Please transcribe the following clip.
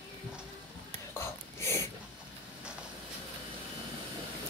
Go.